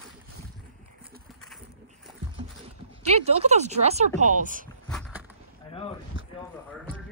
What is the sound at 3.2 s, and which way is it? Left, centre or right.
Speech, centre.